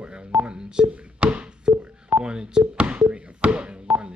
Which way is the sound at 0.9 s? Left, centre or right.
Right.